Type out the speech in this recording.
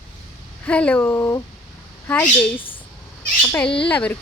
Hello, hi guys. അപ്പോൾ എല്ലാവർക്കും.